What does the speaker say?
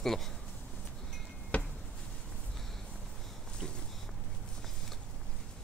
の。